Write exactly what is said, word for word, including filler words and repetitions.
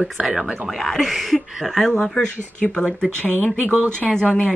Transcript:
Excited. I'm like, oh my god. But I love her. She's cute, but like the chain, the gold chain is the only thing I